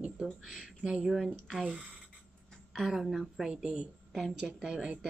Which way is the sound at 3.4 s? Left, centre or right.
Centre.